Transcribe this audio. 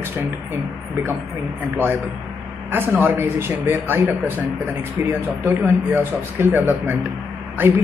Extent in becoming employable. As an organization where I represent with an experience of 31 years of skill development, I